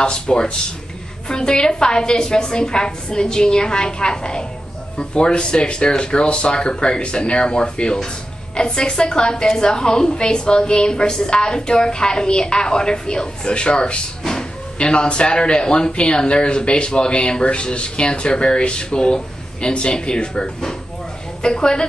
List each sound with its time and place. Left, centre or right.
0.0 s a woman's voice: left